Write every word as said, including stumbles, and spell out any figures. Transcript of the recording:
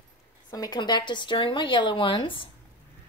So let me come back to stirring my yellow ones.